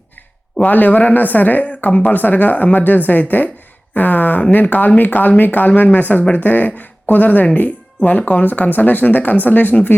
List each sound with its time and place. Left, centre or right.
0.6 s speech: left